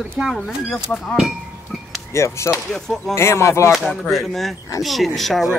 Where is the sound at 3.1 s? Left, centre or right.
Left.